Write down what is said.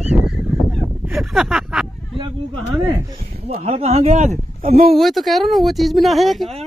वो कहाँ है? वो हल कहाँ गया आज? अब मैं वो तो कह रहा हूँ ना, वो चीज भी ना है कि।